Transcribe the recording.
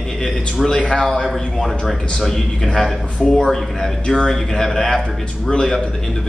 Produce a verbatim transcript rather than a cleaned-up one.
It's really however you want to drink it. So you, you can have it before, you can have it during, you can have it after. It's really up to the individual.